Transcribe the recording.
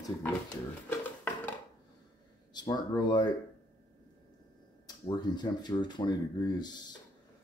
Take a look here. Smart grow light, working temperature 20 degrees.